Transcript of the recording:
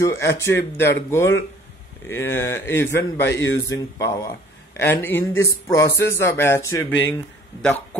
To achieve their goal even by using power. And in this process of achieving the